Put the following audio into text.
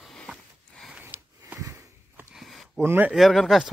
उनमें air gun का।